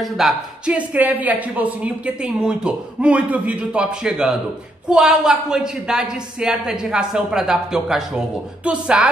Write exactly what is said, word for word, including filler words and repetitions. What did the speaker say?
Ajudar. Te inscreve e ativa o sininho porque tem muito, muito vídeo top chegando. Qual a quantidade certa de ração para dar pro teu cachorro? Tu sabe?